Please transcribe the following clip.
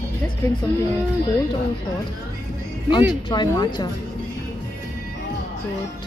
Let's drink something cold or hot. I want to try matcha. Cold.